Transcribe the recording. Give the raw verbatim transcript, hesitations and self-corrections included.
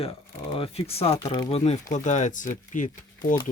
Фіксатори, вони вкладаються під подушку.